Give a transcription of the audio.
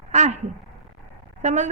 आहे. समजलं?